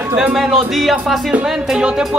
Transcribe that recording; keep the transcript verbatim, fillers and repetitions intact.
De melodía fácilmente yo te puedo.